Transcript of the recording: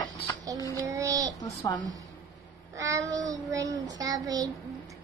Can do it. This one. Mommy, when something.